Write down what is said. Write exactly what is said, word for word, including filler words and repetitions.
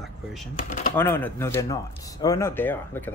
Black version. Oh no, no, no, they're not. Oh no, they are. Look at that.